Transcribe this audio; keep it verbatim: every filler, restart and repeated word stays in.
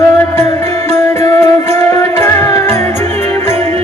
মানবতা।